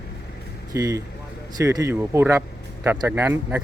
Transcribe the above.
คีย์ชื่อที่อยู่ผู้รับถัดจากนั้นนะ